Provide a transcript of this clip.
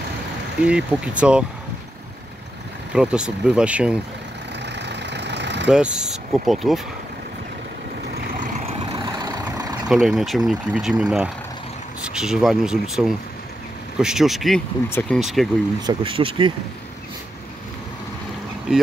I póki co protest odbywa się bez kłopotów. Kolejne ciągniki widzimy na skrzyżowaniu z ulicą Kościuszki, ulica Kilińskiego i ulica Kościuszki. I